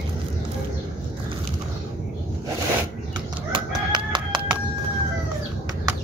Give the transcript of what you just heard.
(no speech)